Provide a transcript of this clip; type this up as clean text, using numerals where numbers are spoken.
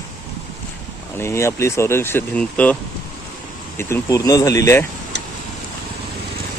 आणि ही आपली संरक्षण भिंत इथून पूर्ण झालेली आहे.